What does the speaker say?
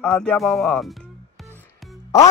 Andiamo avanti.